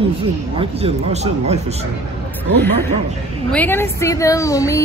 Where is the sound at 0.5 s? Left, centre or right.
Centre.